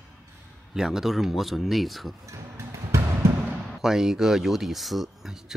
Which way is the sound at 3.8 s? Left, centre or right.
Centre.